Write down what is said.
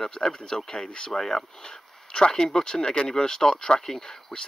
Everything's okay, this is where I am. Tracking button, again, if you want to start tracking, which